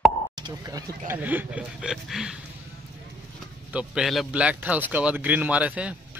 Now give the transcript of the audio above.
तो पहले ब्लैक था, उसके बाद ग्रीन मारे थे।